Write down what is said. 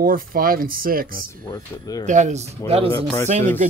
4, 5, and 6. That's worth it there. That is an insanely good